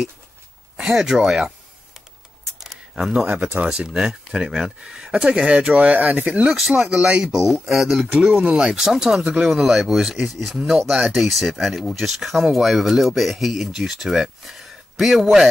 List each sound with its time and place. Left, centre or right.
0.7 s speech: centre
2.6 s camera: centre
3.4 s speech: centre
6.8 s speech: centre
8.3 s speech: right
8.5 s speech: centre
9.2 s speech: centre
9.5 s speech: centre